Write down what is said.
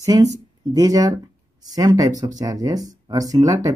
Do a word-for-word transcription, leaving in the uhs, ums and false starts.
Since these are same types of charges or similar type.